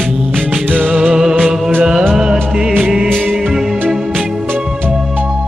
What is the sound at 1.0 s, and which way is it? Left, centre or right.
Music, centre.